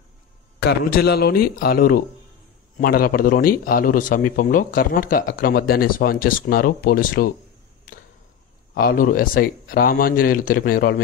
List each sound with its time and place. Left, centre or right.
0.9 s a man's voice: left
8.7 s a man's voice: left